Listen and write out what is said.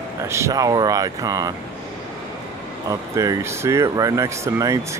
That shower icon up there, you see it right next to 19.